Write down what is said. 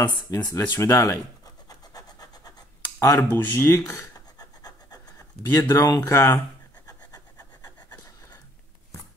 Więc lećmy dalej. Arbuzik, Biedronka.